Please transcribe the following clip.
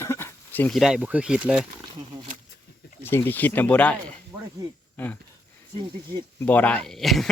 สิ่งที่ได้บ่คือคิดเลย สิ่งที่คิดน่ะบ่ได้ บ่ได้คิด สิ่งที่คิด บ่ได้